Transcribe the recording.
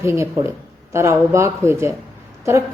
ভেঙে পড়ে। তারা অবাক হয়ে যায়। তারা।